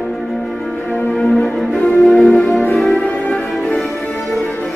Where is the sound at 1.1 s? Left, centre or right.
Centre.